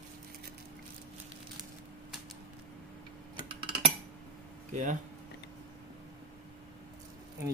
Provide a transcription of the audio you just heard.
Oke ya. Ini.